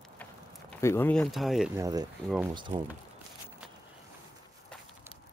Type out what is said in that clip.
Wait, let me untie it now that we're almost home.